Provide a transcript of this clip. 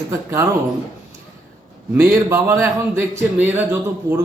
তার কারণ মেয়ের বাবারা এখন দেখছে মেয়েরা যত পড়বে।